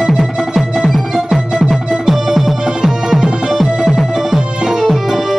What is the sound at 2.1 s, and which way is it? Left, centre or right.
Music, centre.